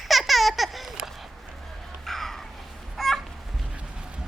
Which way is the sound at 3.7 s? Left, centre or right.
Centre.